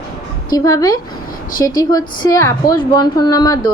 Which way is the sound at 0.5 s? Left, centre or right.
Centre.